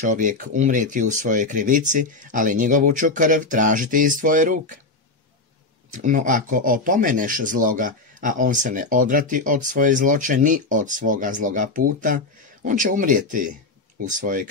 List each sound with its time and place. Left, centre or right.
0.0 s speech: centre
5.9 s speech: centre